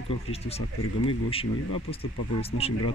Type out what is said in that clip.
Chrystusa, którego my głosimy, bo apostoł Paweł jest naszym bratem.